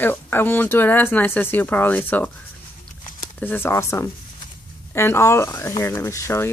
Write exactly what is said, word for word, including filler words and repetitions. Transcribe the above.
I won't do it as nice as you probably. So this is awesome. And all here, let me show you.